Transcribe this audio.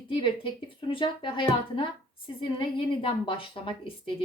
Ciddi bir teklif sunacak ve hayatına sizinle yeniden başlamak istediği.